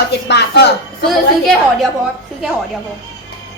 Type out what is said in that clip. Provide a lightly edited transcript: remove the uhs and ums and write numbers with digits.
7 บาท เออ ซื้อแค่ห่อเดียวพอ ซื้อแค่ห่อเดียวพอ